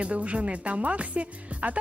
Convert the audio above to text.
Довжини та максі, а